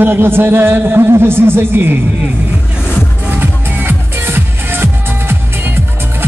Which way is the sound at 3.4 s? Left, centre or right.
Right.